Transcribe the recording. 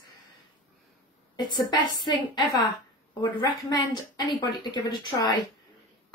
It's the best thing ever. I would recommend anybody to give it a try.